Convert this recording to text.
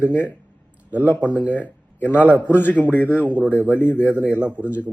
நல்லா பண்ணுங்க. என்னால் புரிஞ்சிக்க முடியுது உங்களுடைய வலி வேதனை எல்லாம் புரிஞ்சிக்க.